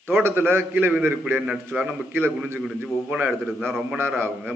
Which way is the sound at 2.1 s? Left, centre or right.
Right.